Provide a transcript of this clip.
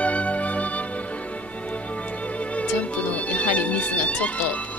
ジャンプのやはりミスがちょっと。